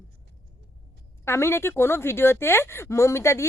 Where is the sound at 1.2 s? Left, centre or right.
Left.